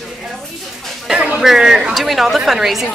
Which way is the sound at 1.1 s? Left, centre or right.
Right.